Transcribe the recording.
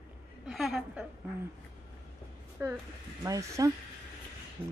응. 맛있어?